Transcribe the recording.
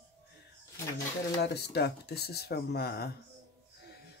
And I got a lot of stuff. This is from